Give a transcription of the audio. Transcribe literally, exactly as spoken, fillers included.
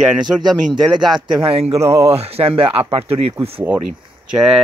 Solitamente le gatte vengono sempre a partorire qui fuori. C'è.